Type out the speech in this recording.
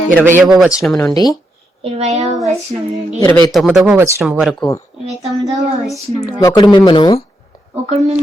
20వ వచనము నుండి 20వ వచనం నుండి 29వ వచనము వరకు. 29వ వచనం. ఒకడు మిమ్మును ఒకడు.